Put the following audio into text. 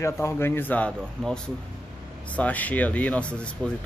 Já tá organizado, ó. Nosso sachê ali, nossas expositoras.